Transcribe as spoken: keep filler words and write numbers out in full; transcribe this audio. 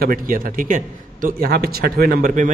Excavate किया था, ठीक है। तो यहाँ पे छठवें नंबर पे मैं।